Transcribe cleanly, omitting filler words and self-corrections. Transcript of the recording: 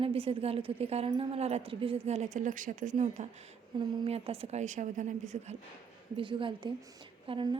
भिजत घालत होते, कारण ना मला रात्री भिजत घालायचं लक्षातच नव्हता, म्हणून मग मी आता सकाळी साबुदाणा भिजू घालते, कारण.